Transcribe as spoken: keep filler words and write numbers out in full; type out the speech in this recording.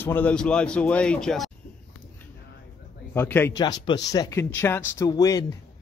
One of those lives away, Jasper. Okay, Jasper, second chance to win.